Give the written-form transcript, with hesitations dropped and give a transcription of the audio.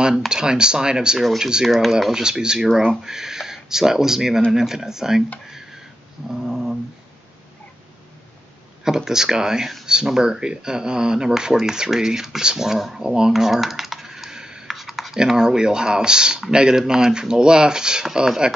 Times sine of 0, which is 0, that'll just be 0. So that wasn't even an infinite thing. How about this guy? It's number 43. It's more along in our wheelhouse. Negative 9 from the left of x.